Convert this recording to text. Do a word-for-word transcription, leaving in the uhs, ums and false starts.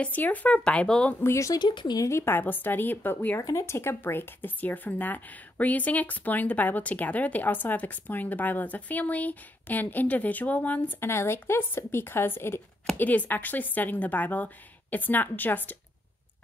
This year for Bible, we usually do community Bible study, but we are gonna take a break this year from that. We're using Exploring the Bible Together. They also have Exploring the Bible as a Family and individual ones. And I like this because it, it is actually studying the Bible. It's not just